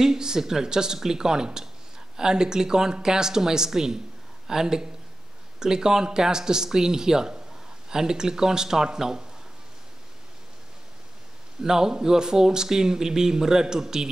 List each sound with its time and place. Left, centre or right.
0.0 s speech: centre
11.6 s speech: centre